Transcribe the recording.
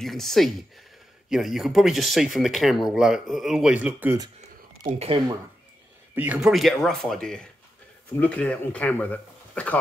You can see, you know, you can probably just see from the camera, although it'll always look good on camera, but you can probably get a rough idea from looking at it on camera that the car